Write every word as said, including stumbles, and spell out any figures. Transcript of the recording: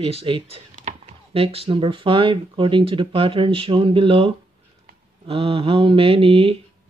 Is eight. Next, number five, according to the pattern shown below, uh, how many